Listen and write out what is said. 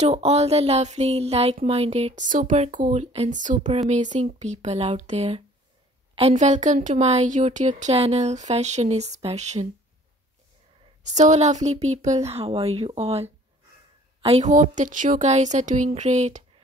to all the lovely, like-minded, super cool and super amazing people out there. And welcome to my YouTube channel, Fashion is Passion. So lovely people, how are you all? I hope that you guys are doing great.